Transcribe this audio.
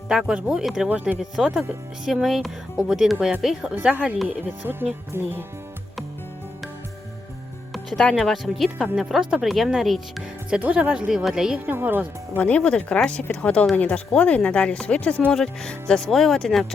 Також був і тривожний відсоток сімей, у будинку яких взагалі відсутні книги. Читання вашим діткам не просто приємна річ, це дуже важливо для їхнього розвитку. Вони будуть краще підготовлені до школи і надалі швидше зможуть засвоювати навчання.